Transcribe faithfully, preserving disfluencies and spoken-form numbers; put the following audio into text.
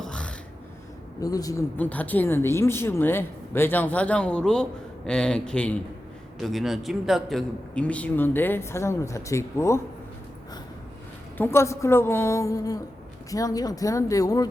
여기 지금 문 닫혀 있는데 임시문에 매장 사장으로 예, 개인. 여기는 찜닭 저기 임시문대 사장으로 닫혀 있고, 돈가스 클럽은 그냥 그냥 되는데 오늘.